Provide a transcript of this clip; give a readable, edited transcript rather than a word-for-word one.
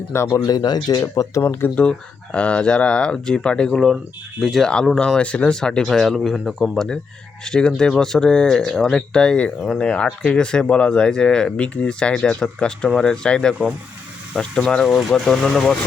না বললেই নয় যে বর্তমান কিন্তু যারা যে পার্টিগুলো বীজে আলু নামাইছিলেন, সার্টিফাই আলু বিভিন্ন কোম্পানির, সেটি কিন্তু এবছরে অনেকটাই মানে আটকে গেছে বলা যায় যে বিক্রির চাহিদা অর্থাৎ কাস্টমারের চাহিদা কম। কাস্টমার ও গত অন্যান্য বছর।